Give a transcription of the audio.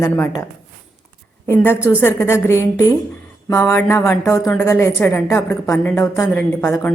అనమాట. ఇందాక చూసారు కదా గ్రీన్ టీ, మా వాడు నా వంట అవుతుండగా లేచాడంటే అప్పటికి 12 అవుతుంది రండి, 11.